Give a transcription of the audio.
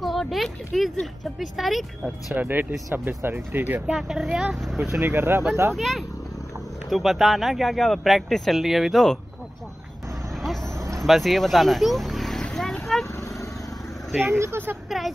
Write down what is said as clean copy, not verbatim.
Date is 26 तारीख। अच्छा, date is 26 तारीख, ठीक है। क्या कर रहे हो? कुछ नहीं कर रहा, बता। तू बता ना क्या क्या प्रैक्टिस चल रही है अभी तो। अच्छा बस ये बताना है। Welcome, channel को सब्सक्राइब।